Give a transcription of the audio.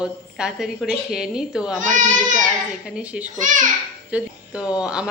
তাড়াতাড়ি করে খেয়ে নিই। তো আমার ভিডিওটা আজ এখানেই শেষ করছি। যদি তো আমার।